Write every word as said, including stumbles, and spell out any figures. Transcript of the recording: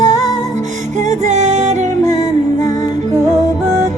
그대를 만나고부터.